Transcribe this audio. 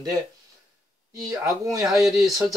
이 아궁의 하열이.